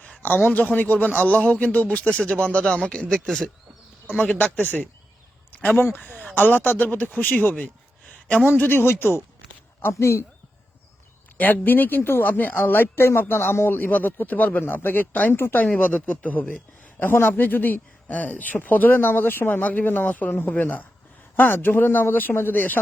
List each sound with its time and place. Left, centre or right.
0.4 s speech: left; by 3.5 s centre
4.2 s speech: left
8.4 s speech: left
11.3 s speech: left
14.6 s speech: left
15.3 s speech: left
15.8 s speech: left
17.2 s speech: left